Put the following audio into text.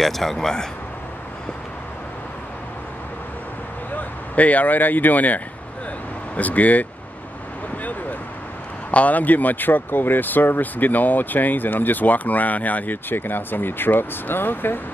Got talking about. Hey, all right, how you doing there? Good. That's good. What can I help you with? I'm getting my truck over there serviced, getting the oil changed, and I'm just walking around out here checking out some of your trucks. Oh, okay.